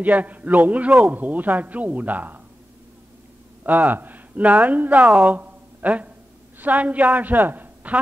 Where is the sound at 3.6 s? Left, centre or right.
Right.